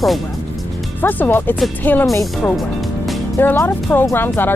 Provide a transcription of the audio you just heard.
Program. First of all, it's a tailor-made program. There are a lot of programs that are